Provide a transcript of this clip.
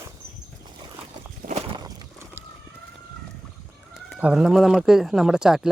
അവർ നമുക്ക് നമ്മുടെ ചാക്കിൽ.